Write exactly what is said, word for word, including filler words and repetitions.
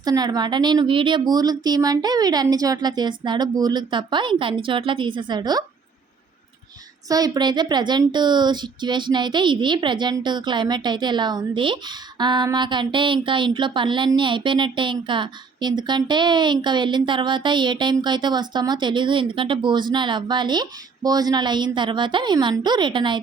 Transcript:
అనమాట. నేను వీడియో బూర్లకు తీయమంటే వీడు అన్ని చోట్ల తీస్తున్నాడు, బూర్లకు తప్ప ఇంకా అన్ని చోట్ల తీసేశాడు. సో ఇప్పుడైతే ప్రజెంట్ సిచ్యువేషన్ అయితే ఇది, ప్రజెంట్ క్లైమేట్ అయితే ఇలా ఉంది. మాకంటే ఇంకా ఇంట్లో పనులన్నీ అయిపోయినట్టే ఇంకా, ఎందుకంటే ఇంకా వెళ్ళిన తర్వాత ఏ టైంకి అయితే వస్తామో తెలీదు. ఎందుకంటే భోజనాలు అవ్వాలి, భోజనాలు అయిన తర్వాత మేమంటూ రిటర్న్ అయితే.